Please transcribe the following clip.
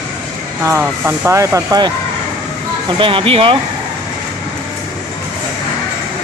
ปั่นไปปั่นไป ปั่นไปหาพี่เขา